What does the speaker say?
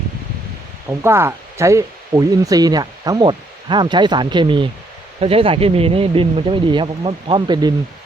ผมก็ใช้ปุ๋ยอินทรีย์เนี่ยทั้งหมดห้ามใช้สารเคมี ถ้าใช้สารเคมีนี่ดินมันจะไม่ดีครับเพราะมันเป็นดิน